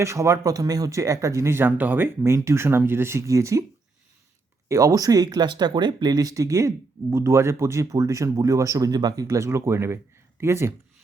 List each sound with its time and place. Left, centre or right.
0.0 s speech: right
4.7 s speech: right
9.2 s speech: right